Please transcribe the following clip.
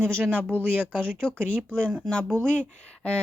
Вже набули, як кажуть, окріпли, набули.